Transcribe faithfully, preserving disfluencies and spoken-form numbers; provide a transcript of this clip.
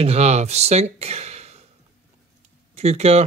Have sink, cooker.